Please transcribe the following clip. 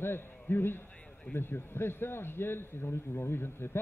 Dury et Monsieur Fressard, JL, c'est Jean-Luc ou Jean-Louis, je ne sais pas.